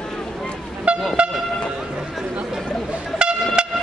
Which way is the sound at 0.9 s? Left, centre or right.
Right.